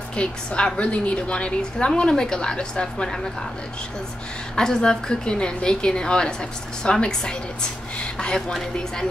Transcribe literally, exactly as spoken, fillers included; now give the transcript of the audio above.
Cakes, so I really needed one of these because I'm gonna make a lot of stuff when I'm in college because I just love cooking and baking and all that type of stuff. So I'm excited I have one of these. I